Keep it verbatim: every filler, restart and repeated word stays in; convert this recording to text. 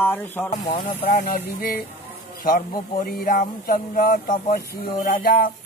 আর মন প্রাণ দিবে। সর্বোপরি রামচন্দ্র তপস্বী ও রাজা।